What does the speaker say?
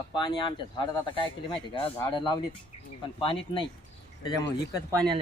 पाणी आमच्या झाडात आता काय केले माहिती आहे का? झाडं लावलीत पण पाणीच नाही, त्याच्यामुळे विकत पाणी.